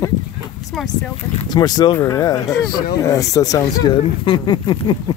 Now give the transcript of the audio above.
It's more silver. It's more silver, yeah. Yes, that sounds good.